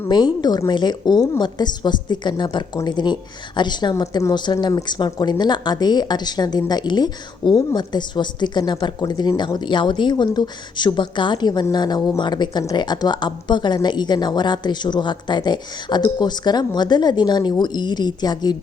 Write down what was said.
Main door ಮೇಲೆ ಓಂ ಮತ್ತು ಸ್ವಸ್ತಿಕನ್ನು ಬರ್ಕೊಂಡಿದ್ದೀನಿ. ಅರಿಶಿನ ಮತ್ತು ಮೊಸರನ್ನ ಮಿಕ್ಸ್ ಮಾಡ್ಕೊಂಡಿದ್ದೆನಲ್ಲ, ಅದೇ ಅರಿಶಿಣದಿಂದ ಇಲ್ಲಿ ಓಂ ಮತ್ತು ಸ್ವಸ್ತಿಕನ್ನು ಬರ್ಕೊಂಡಿದ್ದೀನಿ. ನಾವು ಯಾವುದೇ ಒಂದು ಶುಭ ಕಾರ್ಯವನ್ನು ನಾವು ಮಾಡಬೇಕಂದ್ರೆ ಅಥವಾ ಹಬ್ಬಗಳನ್ನು, ಈಗ ನವರಾತ್ರಿ ಶುರು ಆಗ್ತಾ ಇದೆ, ಅದಕ್ಕೋಸ್ಕರ ಮೊದಲ ದಿನ ನೀವು ಈ ರೀತಿಯಾಗಿ.